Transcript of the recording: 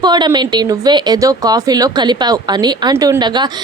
పోవడం ఏంటి, నువ్వే ఏదో కాఫీలో కలిపావు అని అంటుండగా.